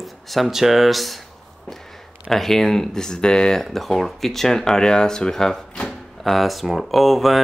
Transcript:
Some chairs, and here this is the whole kitchen area. So we have a small oven.